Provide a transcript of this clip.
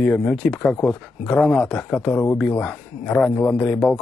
Ну, типа как вот граната, которая убила, ранил Андрея Балкова.